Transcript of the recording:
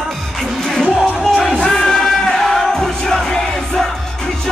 One more time. Put your hands up.